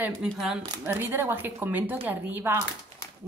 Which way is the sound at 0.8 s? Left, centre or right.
Right.